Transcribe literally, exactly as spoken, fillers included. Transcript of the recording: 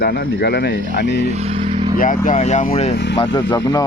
दाणा निघाला नाही आणि याच्या यामुळे माझं जगणं.